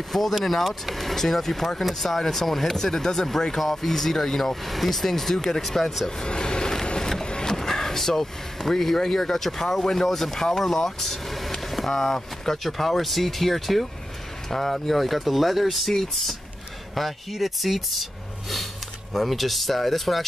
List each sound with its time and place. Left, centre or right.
0.4 s speech: centre
5.6 s speech: centre
6.2 s speech: left
7.0 s wood: centre
7.2 s a sound: left
7.5 s speech: centre
11.6 s vehicle: centre
11.9 s speech: centre
19.1 s speech: centre